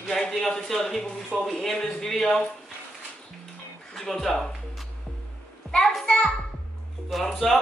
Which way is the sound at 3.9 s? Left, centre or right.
Centre.